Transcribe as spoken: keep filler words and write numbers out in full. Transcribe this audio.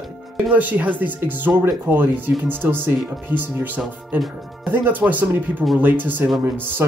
Even though she has these exorbitant qualities, you can still see a piece of yourself in her. I think that's why so many people relate to Sailor Moon so